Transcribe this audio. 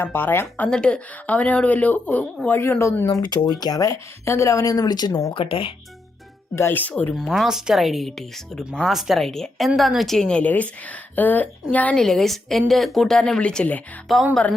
ഞാൻ പറയാം. എന്നിട്ട് അവനോട് വല്ല വഴിയുണ്ടോ എന്ന് നമുക്ക് ചോദിക്കാവേ. ഞാൻ എന്തായാലും അവനെ ഒന്ന് വിളിച്ച് നോക്കട്ടെ. ഗൈസ്, ഒരു മാസ്റ്റർ ഐഡിയ കിട്ടി ഗൈസ്. ഒരു മാസ്റ്റർ ഐഡിയ എന്താണെന്ന് വെച്ച് കഴിഞ്ഞാൽ ഗൈസ്, ഞാനില്ലേ ഗൈസ്, എന്റെ കൂട്ടുകാരനെ വിളിച്ചില്ലേ, അപ്പോൾ അവൻ പറഞ്ഞു.